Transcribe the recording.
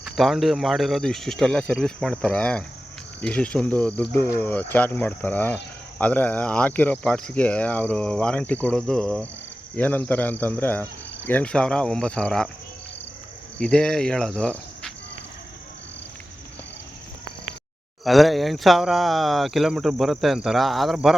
ತಗೊಂಡು ಮಾಡಿರೋದು ಇಷ್ಟಿಷ್ಟೆಲ್ಲ ಸರ್ವಿಸ್ ಮಾಡ್ತಾರೆ, ಇಷ್ಟಿಷ್ಟೊಂದು ದುಡ್ಡು ಚಾರ್ಜ್ ಮಾಡ್ತಾರೆ. ಆದರೆ ಹಾಕಿರೋ ಪಾರ್ಟ್ಸ್ಗೆ ಅವರು ವಾರಂಟಿ ಕೊಡೋದು ಏನಂತಾರೆ ಅಂತಂದರೆ 8,000, 9,000 ಇದೇ ಹೇಳೋದು. ಆದರೆ 8,000 ಕಿಲೋಮೀಟ್ರ್ ಬರುತ್ತೆ ಅಂತಾರೆ, ಆದರೆ ಬರೋ.